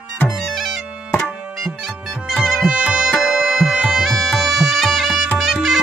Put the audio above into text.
(no speech)